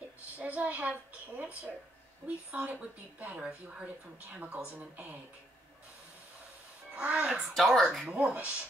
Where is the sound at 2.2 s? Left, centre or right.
Right.